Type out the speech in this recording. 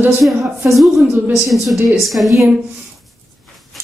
Dass wir versuchen, so ein bisschen zu deeskalieren.